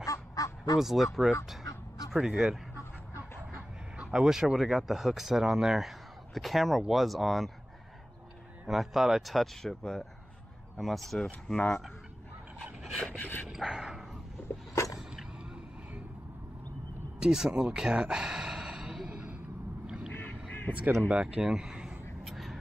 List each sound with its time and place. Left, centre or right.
0.0 s duck: left
0.7 s speech: centre
2.7 s duck: right
4.0 s speech: centre
8.6 s speech: centre
13.0 s filing: centre
13.5 s a sound: centre
17.2 s a sound: centre
20.1 s boat: left
21.1 s speech: centre
22.2 s quack: centre